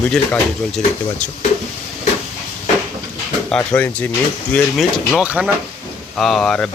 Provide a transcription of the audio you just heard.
মিটের কাজও চলছে, দেখতে পাচ্ছ। 18 ইঞ্চি মিট, 2 এর মিট 9খানা, আর।